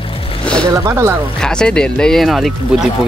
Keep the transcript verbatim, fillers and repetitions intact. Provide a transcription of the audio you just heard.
त्यसलाई बाटो लाग्यो। खासै धेरै ल्याइएन, अलिक बुद्धि पुग्यो।